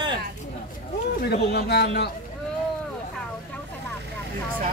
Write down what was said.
โอ้ มีแต่ผู้งามๆ เนาะ เออ สาวเจ้าสนามยามเช้า